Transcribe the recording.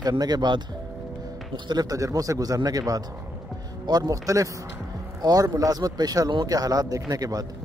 करने के बाद, मुख्तलिफ़ तजुर्बों से गुजरने के बाद और मुख्तलिफ़ और मुलाज़मत पेशा लोगों के हालात देखने के बाद।